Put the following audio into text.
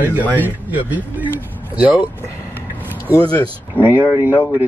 You got beef? You got beef, nigga? Yo, who is this? Man, you already know who this.